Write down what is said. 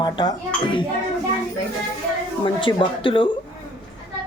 మంచి భక్తులు.